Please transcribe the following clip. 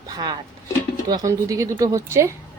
ভাত। তো এখন দুদিকে দুটো হচ্ছে।